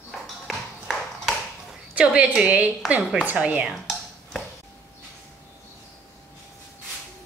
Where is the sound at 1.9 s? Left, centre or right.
Centre.